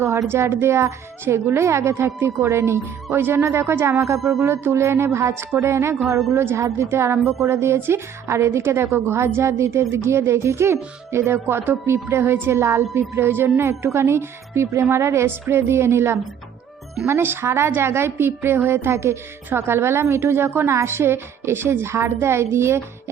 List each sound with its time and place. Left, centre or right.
0.0 s a woman's voice: right